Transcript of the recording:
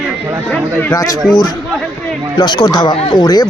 রাজপুর লস্কর ধাবা। ওরে।